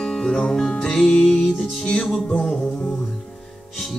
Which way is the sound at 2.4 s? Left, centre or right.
Centre.